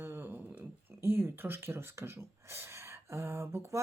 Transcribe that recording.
І трошки розкажу. Буквально.